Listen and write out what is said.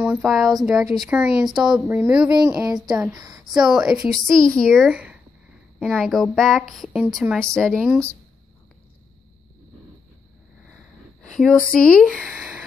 One files and directories currently installed, removing, and it's done. So if you see here, and I go back into my settings, you'll see.